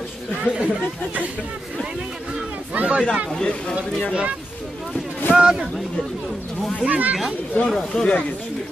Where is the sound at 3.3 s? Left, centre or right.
Centre.